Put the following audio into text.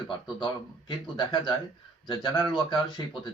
পারত, কিন্তু দেখা যায় যে জেনারেল ওয়াকার সেই পথে।